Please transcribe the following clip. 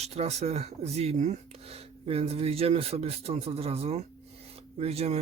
Straße 7, więc wyjdziemy sobie stąd od razu. Wyjdziemy.